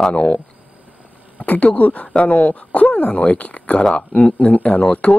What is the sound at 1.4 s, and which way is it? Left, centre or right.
Speech, left.